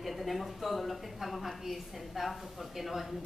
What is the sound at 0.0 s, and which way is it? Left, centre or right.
Speech, centre.